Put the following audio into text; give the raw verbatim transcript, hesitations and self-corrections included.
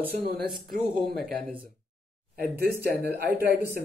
Also known as screw home mechanism. At this channel, I try to